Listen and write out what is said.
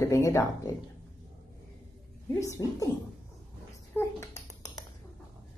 To being adopted. You're a sweet thing.